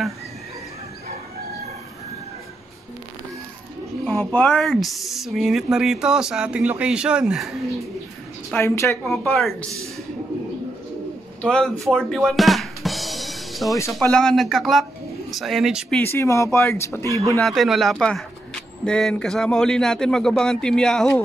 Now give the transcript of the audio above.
Mga pards, uminit na rito sa ating location. Time check mga pards. 12:41 na. So isa pa lang ang nagka-clock sa NHPC mga pards. Pati ibon natin wala pa. Then kasama uli natin magabang ang Team Yahoo.